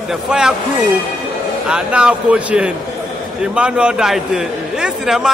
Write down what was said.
The fire crew are now coaching Emmanuel Daitey. He's in a